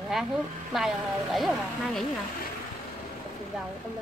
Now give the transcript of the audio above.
Mai là nghỉ rồi mà. Mai nghỉ rồi.